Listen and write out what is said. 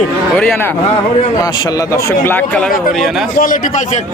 হরিয়ানা। মাশাআল্লাহ দর্শক, ব্ল্যাক কালারের হরিয়ানা। কোয়ালিটি পাইছে।